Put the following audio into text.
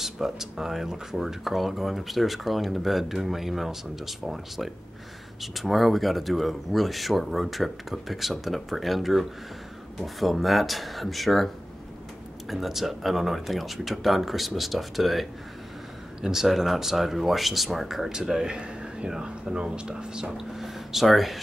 But I look forward to going upstairs, crawling into bed, doing my emails, and just falling asleep. So tomorrow we got to do a really short road trip to go pick something up for Andrew. We'll film that, I'm sure. And that's it. I don't know anything else. We took down Christmas stuff today, inside and outside. We washed the smart car today, you know, the normal stuff. So sorry.